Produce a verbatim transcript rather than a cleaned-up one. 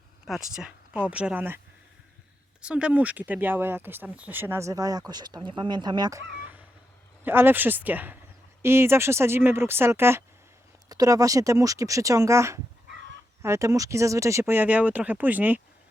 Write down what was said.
Patrzcie, poobżerane. To są te muszki, te białe jakieś tam, co się nazywa jakoś, tam nie pamiętam jak. Ale wszystkie. I zawsze sadzimy brukselkę, która właśnie te muszki przyciąga. Ale te muszki zazwyczaj się pojawiały trochę później.